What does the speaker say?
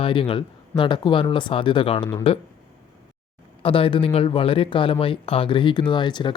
കാര്യങ്ങൾ നടക്കുവാനുള്ള സാധ്യത കാണുന്നുണ്ട്. അതായത് നിങ്ങൾ വളരെ കാലമായി ആഗ്രഹിക്കുന്നതായ ചില